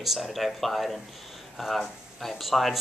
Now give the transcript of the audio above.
Excited I applied, and I applied.